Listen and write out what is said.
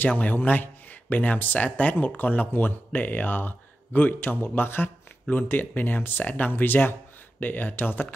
Video ngày hôm nay bên em sẽ test một con lọc nguồn để gửi cho một bác khách, luôn tiện bên em sẽ đăng video để cho tất.